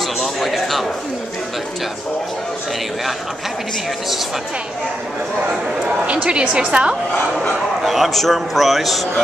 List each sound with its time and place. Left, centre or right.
0.2 s a man's voice: centre
6.0 s a woman's voice: right
7.8 s a man's voice: centre